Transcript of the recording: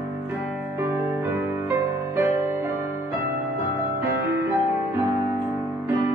(no speech)